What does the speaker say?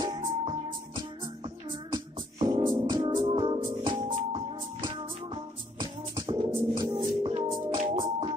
(no speech)